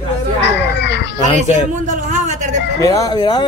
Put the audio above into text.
Parecía el mundo los avatares de Mira, mira,